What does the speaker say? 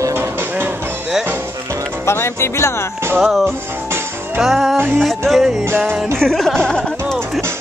Hindi. Parang MTV lang ah. Oo. Kahit kailan.